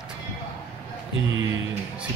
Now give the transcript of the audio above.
Y si